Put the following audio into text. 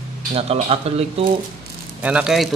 Nah, kalau akrilik tuh enaknya itu.